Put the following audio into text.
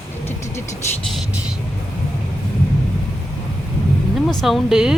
என்னம்மா சவுண்டு?